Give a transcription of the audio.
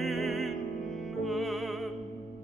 (no speech)